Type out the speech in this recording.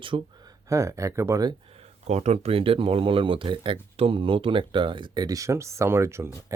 কিছু, হ্যাঁ, একেবারে কটন প্রিন্টেড মলমলের মধ্যে একদম নতুন একটা এডিশন সামারের জন্য।